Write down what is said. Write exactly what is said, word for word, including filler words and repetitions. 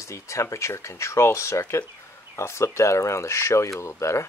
The temperature control circuit. I'll flip that around to show you a little better.